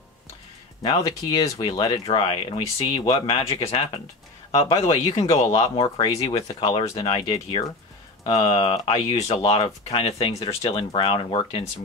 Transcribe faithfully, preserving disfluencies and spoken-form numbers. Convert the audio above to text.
Now the key is we let it dry and we see what magic has happened. Uh, by the way, you can go a lot more crazy with the colors than I did here. Uh, I used a lot of kind of things that are still in brown and worked in some